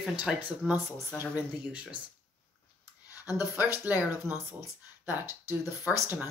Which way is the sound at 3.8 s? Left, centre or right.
Right.